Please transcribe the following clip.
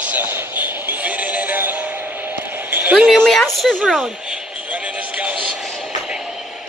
Bring me Astrid Road.